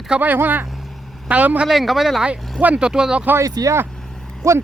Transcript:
เข้าไปหัวหน้า เติมคันเร่งเข้าไปหลายๆ ควันตัวๆ ดอกท่อไอเสีย ควัน